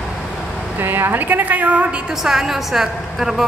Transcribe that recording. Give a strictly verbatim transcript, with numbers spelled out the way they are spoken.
Kaya halika na kayo dito sa ano sa Carabao.